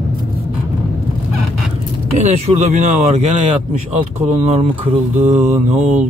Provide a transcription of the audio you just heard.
Gene şurada bina var. Gene yatmış. Alt kolonlar mı kırıldı? Ne oldu?